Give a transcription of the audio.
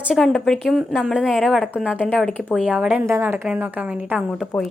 കണ്ടപ്പോഴേക്കും നമ്മൾ നേരെ വടക്കുന്നാഥന്റെ അവിടേക്ക് പോയി. അവിടെ എന്താ നടക്കണതെന്ന് നോക്കാൻ വേണ്ടിയിട്ട് അങ്ങോട്ട് പോയി.